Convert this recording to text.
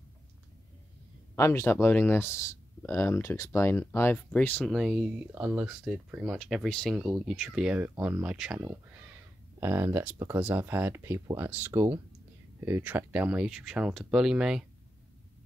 I'm just uploading this to explain. I've recently unlisted pretty much every single YouTube video on my channel, and that's because I've had people at school who track down my YouTube channel to bully me.